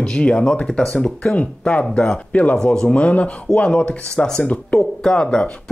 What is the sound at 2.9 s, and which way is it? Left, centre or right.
Speech, left.